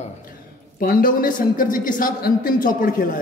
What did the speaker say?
पांडवों ने शंकर जी के साथ अंतिम चौपड़ खेला है।